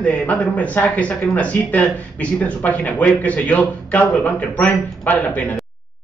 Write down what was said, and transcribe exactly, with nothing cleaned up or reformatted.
Eh, manden un mensaje, saquen una cita, visiten su página web, qué sé yo. Coldwell Banker Prime, vale la pena.